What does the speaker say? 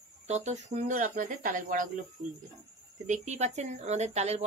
তত সুন্দর আপনাদের তালের বড়াগুলো ফুলবে। তো দেখতেই পাচ্ছেন আমাদের তালের।